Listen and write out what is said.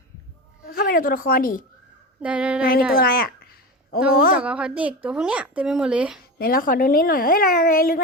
เข้าไปดูตัวละครดิ ได้ได้ นายมีตัวอะไรอ่ะ โอ้โห ตัวจักรพรรดิเด็กตัวพวกเนี้ยเต็มไปหมดเลย ไหนเราขอดูนิดหน่อยเอ้ยอะไรอะไรลึก